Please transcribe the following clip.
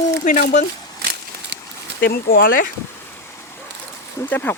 พี่น้องเบิ้ง เต็มกัวเลย มันจะผัก